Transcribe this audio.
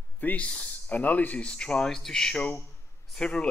This analysis tries to show several